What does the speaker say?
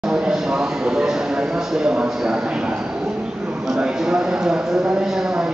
いたします。ご乗車になりましてお待ちください。また1番線には通過電車が参り